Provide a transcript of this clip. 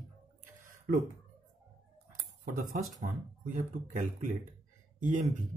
Look, for the first one we have to calculate EMV,